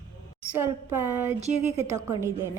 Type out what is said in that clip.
ಸ್ವಲ್ಪ ಜೀರಿಗೆ ತಗೊಂಡಿದ್ದೇನೆ.